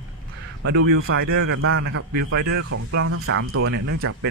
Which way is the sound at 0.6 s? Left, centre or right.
Right.